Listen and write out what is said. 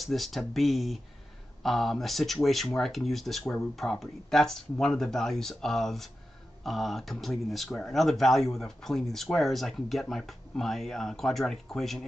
This to be a situation where I can use the square root property. That's one of the values of completing the square. Another value of completing the square is I can get my quadratic equation.